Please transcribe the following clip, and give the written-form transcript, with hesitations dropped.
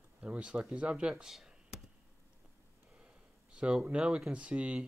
And we select these objects. So now we can see